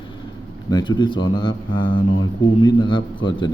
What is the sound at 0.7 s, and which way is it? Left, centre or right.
A man's voice, centre.